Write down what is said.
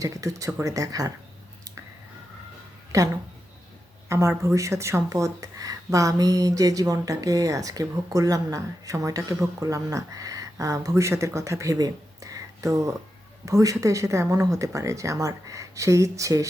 এটাকে তুচ্ছ করে দেখার। কেন? আমার ভবিষ্যৎ সম্পদ বা আমি যে জীবনটাকে আজকে ভোগ করলাম না, সময়টাকে ভোগ করলাম না ভবিষ্যতের কথা ভেবে, তো ভবিষ্যতে এসে তো এমনও হতে পারে যে আমার সেই ইচ্ছে।